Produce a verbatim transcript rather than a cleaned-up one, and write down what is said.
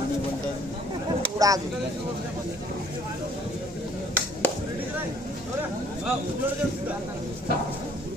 उडाग.